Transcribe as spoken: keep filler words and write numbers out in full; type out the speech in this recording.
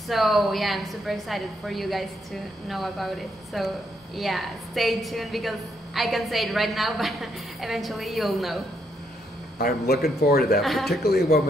So yeah, I'm super excited for you guys to know about it. So yeah, stay tuned because I can say it right now, but eventually you'll know. I'm looking forward to that, particularly when